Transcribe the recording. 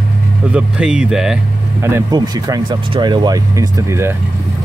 the P there, and then boom, she cranks up straight away, instantly there.